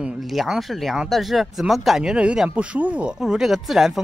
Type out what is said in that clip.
凉是凉，但是怎么感觉着有点不舒服，不如这个自然风。